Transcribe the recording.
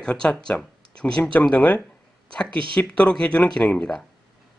교차점, 중심점 등을 찾기 쉽도록 해주는 기능입니다.